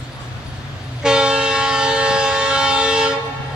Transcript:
(no speech)